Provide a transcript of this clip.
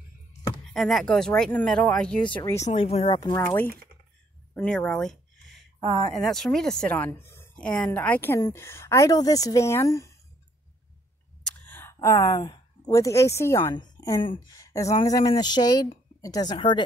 And that goes right in the middle. I used it recently when we were up in Raleigh, or near Raleigh. And that's for me to sit on. And I can idle this van with the AC on. And as long as I'm in the shade, it doesn't hurt it.